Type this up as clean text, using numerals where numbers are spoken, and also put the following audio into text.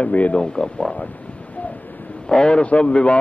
वेदों का पाठ। और सब विवाह।